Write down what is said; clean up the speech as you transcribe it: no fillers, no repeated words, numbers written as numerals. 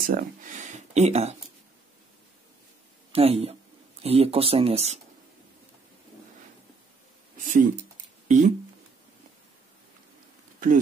تساوي I un، ها هي cosinus phi i.